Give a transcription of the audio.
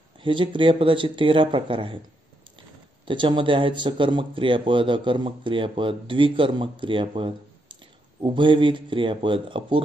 हे जे क्रियापदाचे 13 प्रकार आहेत त्याच्यामध्ये आहेत सकर्मक क्रियापद, अकर्मक क्रियापद, द्विकर्मक क्रियापद, उभयविध क्रियापद, अपूर्ण.